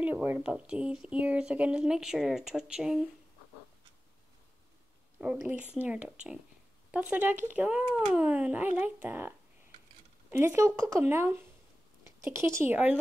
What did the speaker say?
Really worried about these ears. Again, just make sure they're touching. Or at least near touching. That's the doggy gone. I like that. And let's go cook them now. The kitty. I